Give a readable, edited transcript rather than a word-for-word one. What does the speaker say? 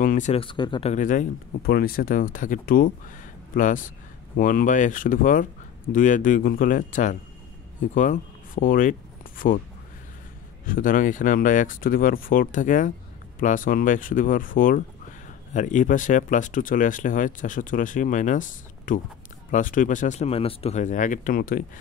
এবং নিচের x square কাটাকাটি যায়, উপরে নিচে থাকে two plus one by x to the power দুই আর দুই গুণ করলে চার, ইকুয়াল 484। সুতরাং এখানে আমরা x to the power four থাকে plus one by x to the power four, আর এই পাশে প্লাস টু চলে আসলে হয় 484 minus two, plus two এই পাশে আসলে মাইনাস টু হয়ে যায় আগেরটার মতোই।